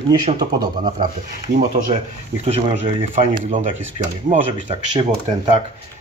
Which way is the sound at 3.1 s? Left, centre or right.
Right.